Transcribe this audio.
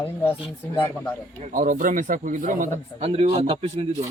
ಹಿಂಗ ಸಿಂಗ್ ಸಿಂಗಾರ್ ಬಂದಾರ. ಅವ್ರೊಬ್ರ ಮಿಸಾಕ್ ಹೋಗಿದ್ರು ಮತ್ತೆ. ಅಂದ್ರೆ ಇವ ತಪ್ಪಿಸ್ಕೊಂಡಿದ್ದು.